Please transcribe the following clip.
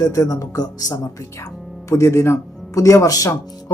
നമുക്ക് സമർപ്പിക്കാം. പുതിയ ദിനം, പുതിയ വർഷം.